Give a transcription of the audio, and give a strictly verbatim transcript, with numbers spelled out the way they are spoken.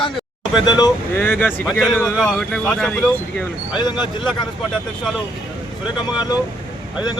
పెద్దలు, మంచిర్యాల శాసనసభ్యులు, అదేవిధంగా జిల్లా కాంగ్రెస్ పార్టీ అధ్యక్షురాలు సురేఖమ్మ గారు, అదేవిధంగా.